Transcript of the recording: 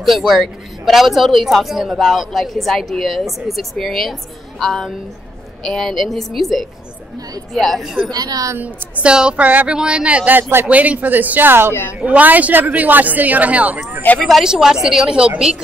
Good work. But I would totally talk to him about like his ideas, his experience, and his music. Yeah. And so for everyone that's like waiting for this show, why should everybody watch City on a Hill? Everybody should watch City on a Hill.